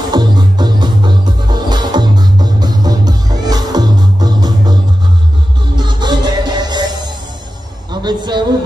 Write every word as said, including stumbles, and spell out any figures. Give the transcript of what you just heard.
Amit sewu.